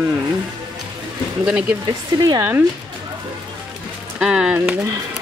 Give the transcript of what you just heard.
I'm gonna give this to Leanne, and